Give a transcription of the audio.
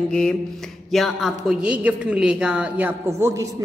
या आपको ये गिफ्ट मिलेगा या आपको वो गिफ्ट।